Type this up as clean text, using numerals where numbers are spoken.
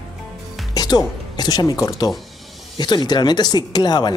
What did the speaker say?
Esto ya me cortó. Esto literalmente se clava en